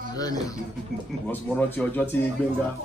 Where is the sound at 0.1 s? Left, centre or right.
Centre.